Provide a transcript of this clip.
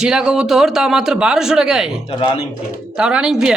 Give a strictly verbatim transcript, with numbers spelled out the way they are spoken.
শিলা কবুতর তাও মাত্র বারোশো টাকায়। এটা রানিং পেয়ার। তাও রানিং পেয়ার।